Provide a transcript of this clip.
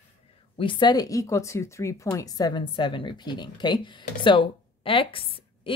We set it equal to 3.77 repeating, okay? So x